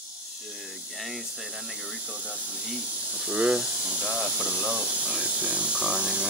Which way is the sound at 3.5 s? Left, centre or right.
Right.